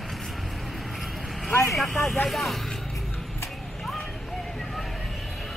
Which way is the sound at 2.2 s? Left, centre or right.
Centre.